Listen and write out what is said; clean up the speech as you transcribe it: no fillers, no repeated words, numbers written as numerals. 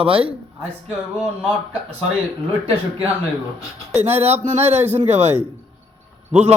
ভাই? আজকে হইব not, sorry, লইট্টা শুটকি রান্না হইব। নাই রে, আপনি নাই রাইছেন কে ভাই? বুঝলাম।